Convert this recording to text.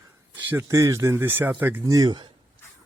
Ще тиждень, десяток днів.